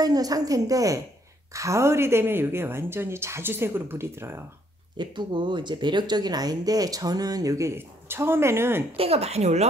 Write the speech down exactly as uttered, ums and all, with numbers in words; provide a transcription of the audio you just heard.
있는 상태인데 가을이 되면 이게 완전히 자주색으로 물이 들어요. 예쁘고 이제 매력적인 아이인데 저는 여기 처음에는 때가 많이 올라.